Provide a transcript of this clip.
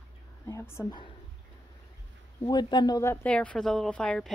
I have some wood bundled up there for the little fire pit.